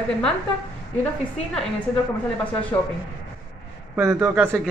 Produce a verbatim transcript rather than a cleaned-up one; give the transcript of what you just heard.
De Manta y una oficina en el centro comercial de Paseo Shopping. Bueno, en todo caso hay que